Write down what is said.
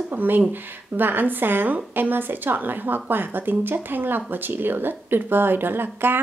Của mình. Và ăn sáng, Emma sẽ chọn loại hoa quả có tính chất thanh lọc và trị liệu rất tuyệt vời, đó là cam.